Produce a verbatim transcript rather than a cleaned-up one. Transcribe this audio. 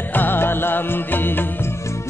Alam di.